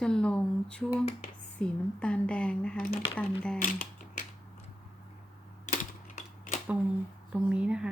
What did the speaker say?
จะลงช่วงสีน้ำตาลแดงนะคะ น้ำตาลแดง ตรงนี้นะคะ